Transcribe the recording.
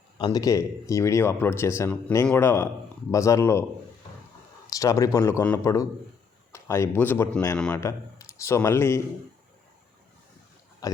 అందుకే ఈ video upload చేశాను. నేను కూడా బజార్లో స్ట్రాబెర్రీ పండ్లు కొన్నప్పుడు అవి బూజు పట్టున్నాయన్నమాట. సో మళ్ళీ. అది.